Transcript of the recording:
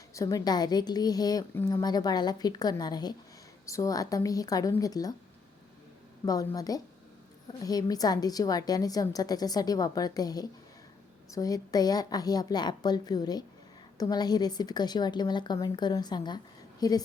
So मी directly हे माझ्या बाळाला फिट करणार आहे. सो आता मी हे काढून घेतलं बाउलमध्ये. हे मी चांदीची वाटी आणि चमचा त्याच्यासाठी वापरते आहे. सो हे तयार आहे आपलं ॲपल प्युरे. तुम्हाला ही रेसिपी कशी वाटली मला कमेंट करून सांगा. ही रेसिपी.